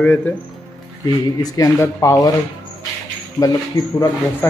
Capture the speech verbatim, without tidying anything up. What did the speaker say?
हुए थे कि इसके अंदर पावर मतलब कि पूरा व्यवस्था।